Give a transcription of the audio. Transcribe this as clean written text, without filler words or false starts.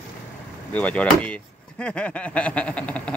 หรือว่าจระเข้